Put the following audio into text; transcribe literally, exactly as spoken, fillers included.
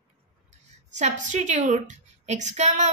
Substitute x comma.